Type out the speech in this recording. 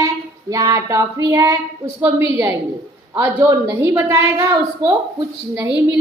यहाँ टॉफी है, उसको मिल जाएंगे, और जो नहीं बताएगा उसको कुछ नहीं मिलेगा।